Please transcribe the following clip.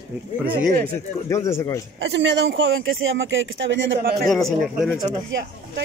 Pero si bien, ¿de dónde sacó eso? Eso me ha dado un joven que se llama que está vendiendo papel. Dele, señor, dele, señor. Ya.